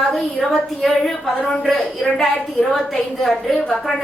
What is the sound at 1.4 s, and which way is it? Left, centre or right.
Speech, centre.